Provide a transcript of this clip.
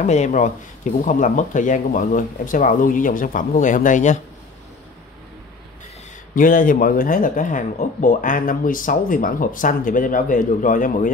Bên em rồi thì cũng không làm mất thời gian của mọi người, em sẽ vào luôn những dòng sản phẩm của ngày hôm nay nhé. Như đây thì mọi người thấy là cái hàng Oppo A56 phiên bản hộp xanh thì bên em đã về được rồi nha mọi người.